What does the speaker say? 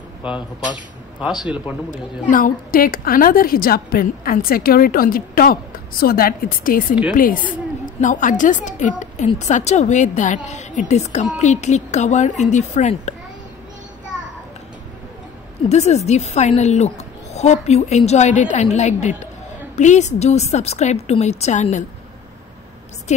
Pass இதில் பண்ண முடியாது. Now take another hijab pin and secure it on the top so that it stays in place. Now adjust it in such a way that it is completely covered in the front. This is the final look. Hope you enjoyed it and liked it. Please do subscribe to my channel. Stay